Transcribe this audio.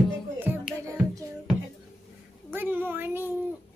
Good morning.